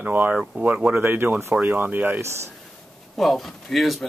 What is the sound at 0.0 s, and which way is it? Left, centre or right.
Speech, right.